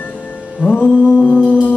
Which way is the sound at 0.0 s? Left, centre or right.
Left.